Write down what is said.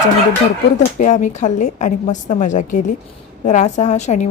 त्याच्यामध्ये भरपूर धप्पे आम्ही खाल्ले आणि मस्त मजा केली. तर असा हा शनिवार.